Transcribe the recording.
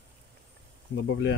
Добавляем.